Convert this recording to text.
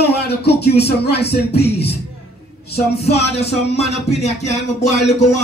Know how to cook you some rice and peas. Some father, some man up in here can't even boil little water.